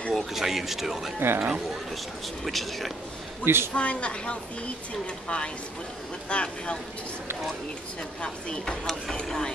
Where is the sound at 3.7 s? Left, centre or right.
Left.